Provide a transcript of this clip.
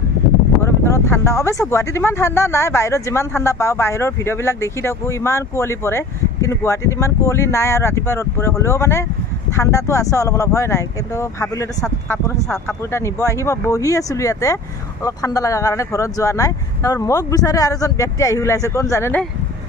ঘৰৰ ভিতৰত ঠাণ্ডা। অৱশ্যে গুৱাহাটীত ইমান ঠাণ্ডা নাই, বাহিৰত যিমান ঠাণ্ডা পাওঁ, বাহিৰৰ ভিডিঅ'বিলাক দেখি থাকোঁ ইমান কুঁৱলী পৰে, কিন্তু গুৱাহাটীত ইমান কুঁৱলী নাই আৰু ৰাতিপুৱা ৰ'দ পৰে, হ'লেও মানে ঠাণ্ডাটো আছে অলপ অলপ, হয় নাই? কিন্তু ভাবিলোঁ এতিয়া কাপোৰ এটা নিব আহি মই বহি আছিলোঁ ইয়াতে, অলপ ঠাণ্ডা লগাৰ কাৰণে ঘৰত যোৱা নাই। তাৰপৰা মোক বিচাৰি আৰু এজন ব্যক্তি আহি ওলাইছে, কোন জানেনে?